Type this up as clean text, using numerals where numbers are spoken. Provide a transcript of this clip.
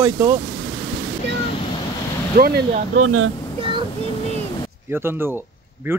ಹೋಯ್ತು. ಡ್ರೋನ್ ಇಲ್ಲ, ಡ್ರೋನ್. ಇವತ್ತೊಂದು.